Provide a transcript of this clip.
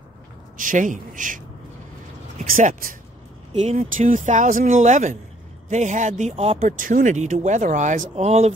Change. Except in 2011, they had the opportunity to weatherize all of